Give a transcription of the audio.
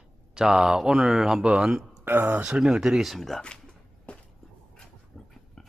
자, 오늘 한번 설명을 드리겠습니다.